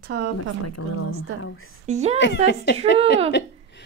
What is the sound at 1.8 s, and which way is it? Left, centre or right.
Speech, right.